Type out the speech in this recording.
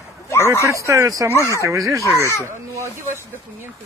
А вы представиться можете? Вы здесь живете? Ну, а где ваши документы?